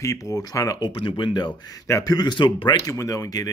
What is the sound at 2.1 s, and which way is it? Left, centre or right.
Speech, left.